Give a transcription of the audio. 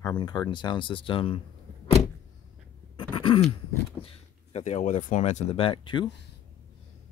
Harman Kardon sound system. Got the all-weather floor mats in the back too.